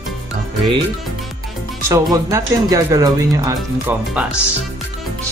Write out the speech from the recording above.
Okay? So, wag natin gagalawin yung ating compass.